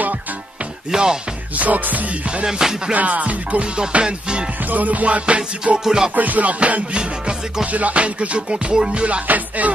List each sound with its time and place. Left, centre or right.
0.9 s music: centre
1.6 s music: right
4.0 s music: right
4.6 s music: right
5.9 s music: centre
6.1 s music: right
7.7 s music: right
9.3 s music: right